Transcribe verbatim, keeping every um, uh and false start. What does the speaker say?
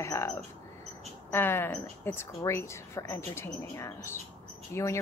Have. And it's great for entertaining at. You and your